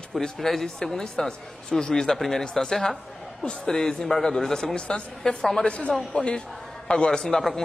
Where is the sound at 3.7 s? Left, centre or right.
Centre.